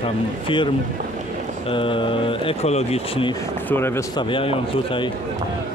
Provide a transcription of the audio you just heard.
Tam firm ekologicznych, które wystawiają tutaj.